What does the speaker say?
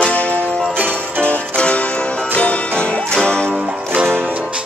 (no speech)